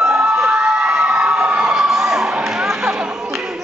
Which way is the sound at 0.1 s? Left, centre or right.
Right.